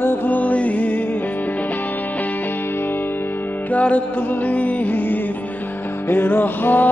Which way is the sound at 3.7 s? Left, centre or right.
Left.